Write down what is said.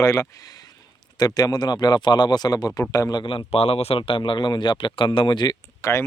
राहिला तर त्यामधून आपल्याला पाला बसायला भरपूर टाईम लागला आणि पाला बसायला टाईम लागला म्हणजे आपल्या कंदामध्ये काय.